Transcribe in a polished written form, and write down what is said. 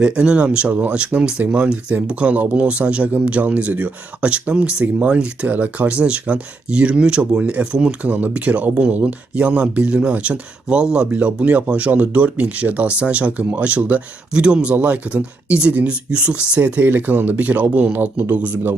Ve en önemli şart olan açıklama kısmındaki mavi linklerin bu kanala abone olsan şarkım canlı izliyor. Açıklama kısmındaki mavi linkte karşısına çıkan 23 aboneli Efe Umut kanalına bir kere abone olun. Yandan bildirimleri açın. Vallahi billahi bunu yapan şu anda 4000 kişiye daha sen şarkımı açıldı. Videomuza like atın. İzlediğiniz Yusuf ST ile kanalına bir kere abone olun. Altında 9000 abone.